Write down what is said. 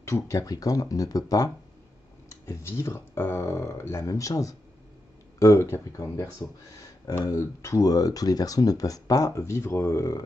Tout Capricorne ne peut pas vivre la même chose. Capricorne, Verseau. Tous les Verseaux ne peuvent pas vivre.